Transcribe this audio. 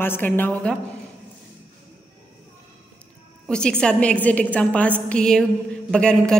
पास करना होगा। उसी के साथ में एग्जिट एग्ज़ाम pass किए बगैर उनका।